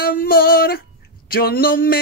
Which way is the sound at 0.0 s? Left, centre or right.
Left.